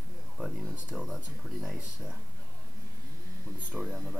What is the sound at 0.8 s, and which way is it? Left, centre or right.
Speech, centre.